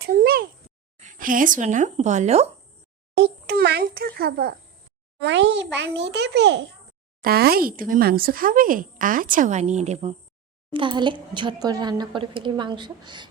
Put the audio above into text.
শুনবে? হ্যাঁ সোনা, বলো। একটু মাংস খাবো, মাই বানিয়ে দেবে? তাই তুমি মাংস খাবে? আচ্ছা, বানিয়ে দেবো। তাহলে ঝটপট রান্না করে ফেলি মাংস।